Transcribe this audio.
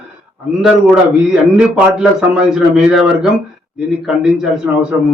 అందరూ కూడా అన్ని పార్టీలకు సంబంధించిన మేధావర్గం దీన్ని ఖండించాల్సిన అవసరం.